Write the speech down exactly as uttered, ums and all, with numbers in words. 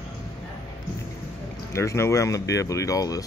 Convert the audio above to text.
There's no way I'm gonna be able to eat all this.